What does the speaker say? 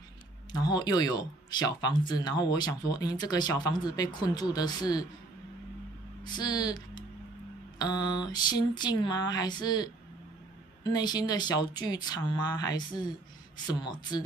然后又有小房子，然后我想说，你这个小房子被困住的是心境吗？还是内心的小剧场吗？还是什么之？